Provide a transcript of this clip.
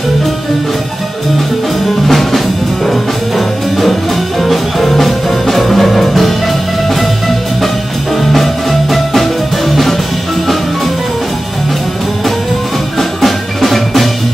(no speech)